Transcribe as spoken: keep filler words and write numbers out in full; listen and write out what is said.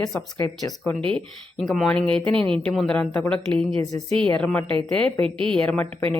Subscribe చేసుకోండి. ఇంకా morning అయితే నేను ఇంటి ముందరంతా కూడా క్లీన్ చేసేసి ఎర్రమట్టి అయితే పెట్టి, ఎర్రమట్టి పైన.